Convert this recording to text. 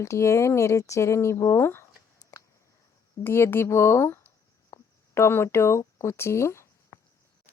উল্টিয়ে নেড়ে চেড়ে নিব। দিয়ে দিব টমেটো কুচি।